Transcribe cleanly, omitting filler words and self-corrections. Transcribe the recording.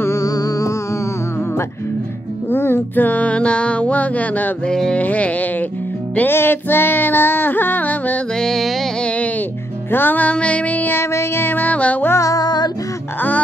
Turn out we're gonna be. This ain't a holiday. Come on, baby, every game of a world.